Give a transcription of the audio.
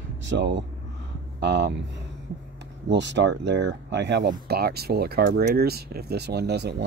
So we'll start there. I have a box full of carburetors if this one doesn't want.